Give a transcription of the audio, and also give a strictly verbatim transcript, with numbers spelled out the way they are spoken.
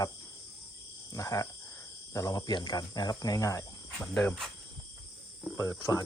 นะฮะ เดี๋ยวเรามาเปลี่ยนกันนะครับ ง่ายๆ เหมือนเดิม เปิดฝา